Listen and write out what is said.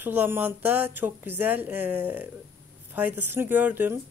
Sulamada çok güzel faydasını gördüm.